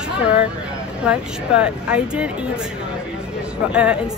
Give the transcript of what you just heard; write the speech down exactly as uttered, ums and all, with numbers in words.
For lunch, but I did eat uh, in.